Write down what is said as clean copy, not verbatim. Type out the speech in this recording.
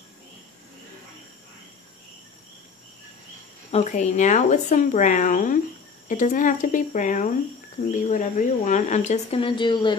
Okay, now with some brown. It doesn't have to be brown. It can be whatever you want. I'm just gonna do little